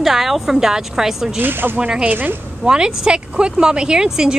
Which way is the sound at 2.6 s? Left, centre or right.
Centre.